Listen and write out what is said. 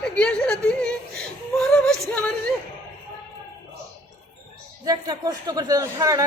গিয়ে সেটা দিয়ে মরা বাসে আমার যে একটা কষ্ট করছে সারাটা।